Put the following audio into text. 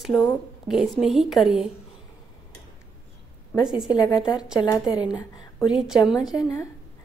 Slow gas में ही करिए, बस इसे लगातार चलाते रहना। और ये चम्मच है ना,